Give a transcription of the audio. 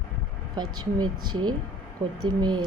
పచ్చిమిర్చి, కొత్తిమీర.